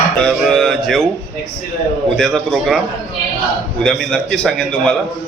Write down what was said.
तर जेऊ. उद्याचा प्रोग्राम उद्या मी नक्की सांगेन तुम्हाला.